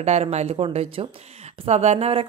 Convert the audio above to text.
അരമാരിൽ കൊണ്ടുവച്ചു. സാധാരണ അവരൊക്കെ.